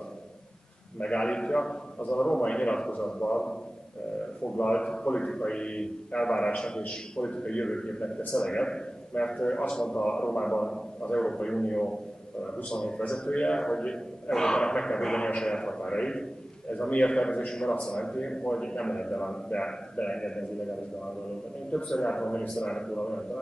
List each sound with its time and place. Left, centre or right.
1.0 s a man's voice: centre
4.6 s a man's voice: centre
21.7 s a man's voice: centre